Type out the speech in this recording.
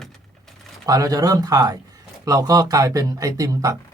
กว่าเราจะเริ่มถ่าย เราก็กลายเป็นไอติมตัก